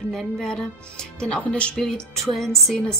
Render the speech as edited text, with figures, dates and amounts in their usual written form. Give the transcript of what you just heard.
Nennen werde. Denn auch in der spirituellen Szene ist